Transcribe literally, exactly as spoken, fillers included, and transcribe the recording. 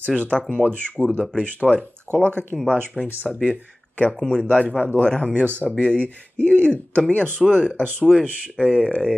Você já está com o modo escuro da pré-história? Coloca aqui embaixo para a gente saber, que a comunidade vai adorar mesmo saber aí. E, e também as suas, as suas é,